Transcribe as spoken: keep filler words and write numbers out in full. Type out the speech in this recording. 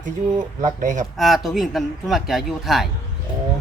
ที่อยู่หลักใดครับ อ่าตัววิ่งตันส่วนมากจะอยู่ท้าย โอ้